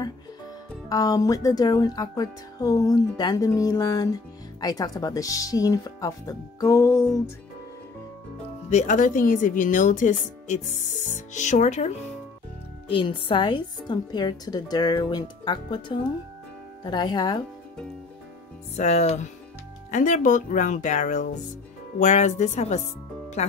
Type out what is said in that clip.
With the Derwent Aquatone than the Milan. I talked about the sheen of the gold. The other thing is, if you notice, it's shorter in size compared to the Derwent Aquatone that I have. So, and they're both round barrels, whereas this have a